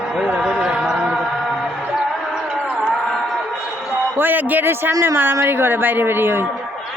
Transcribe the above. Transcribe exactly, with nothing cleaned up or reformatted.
ওই গেটের সামনে মারামারি করে বাইরে বেরিয়ে ওই।